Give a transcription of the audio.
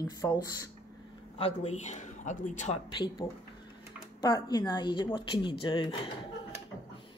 False, ugly, ugly type people. But, you know, what can you do?